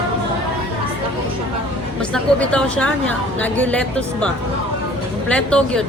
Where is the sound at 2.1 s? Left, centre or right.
Centre.